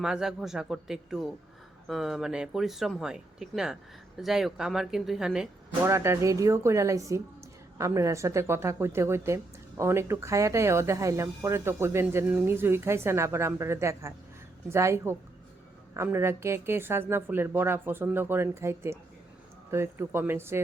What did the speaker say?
মাজা ঘষা করতে একটু মানে পরিশ্রম হয়, ঠিক না? যাই হোক, আমার কিন্তু এখানে বড়াটা রেডিও কইরা লাইছি। আপনার সাথে কথা কইতে কইতে অনেক একটু খায়াটাইও দেখাইলাম, পরে তো কইবেন যে নিজেই খাইছেন আবার আমরা দেখায়। যাই হোক, আপনারা কে কে সাজনা ফুলের বড়া পছন্দ করেন খাইতে, তো একটু কমেন্টসে।